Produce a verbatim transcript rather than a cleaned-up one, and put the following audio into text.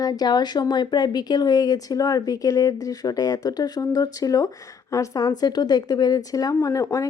আর যাওয়ার সময় প্রায় বিকেল হয়ে গেছিলো, আর বিকেলের দৃশ্যটা এতটা সুন্দর ছিল, আর সানসেটও দেখতে পেরেছিলাম, মানে অনেক।